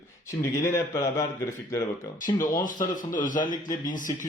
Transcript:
Şimdi gelin hep beraber grafiklere bakalım. Şimdi ons tarafında özellikle 1800